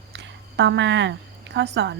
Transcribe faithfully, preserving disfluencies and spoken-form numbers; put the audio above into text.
ต่อมาข้อสอง